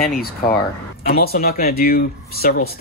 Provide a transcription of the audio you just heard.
Kenny's car. I'm also not going to do several